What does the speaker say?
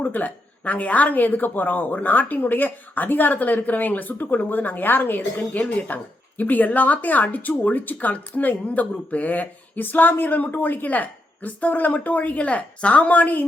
கொடுக்கல. நாங்க யாருங்க எதுக்க போறோம்? ஒரு நாட்டினுடைய அதிகாரத்துல இருக்கிறவன் எங்களை சுட்டுக் கொள்ளும் போது நாங்க யாருங்க எதுக்குன்னு கேள்வி கேட்டாங்க. இப்படி எல்லாத்தையும் அடிச்சு ஒழிச்சு கலத்துன இந்த குரூப்பு இஸ்லாமியர்கள் மட்டும் ஒழிக்கல, கிறிஸ்தவர்களை மட்டும் ஒழிக்கல, சாமானிய.